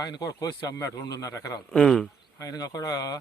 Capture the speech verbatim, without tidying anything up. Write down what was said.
ఆయన కూడా కోసి అమ్మాడు రెండున్నర ఎకరాలు. ఉమ్. ఆయన కూడా.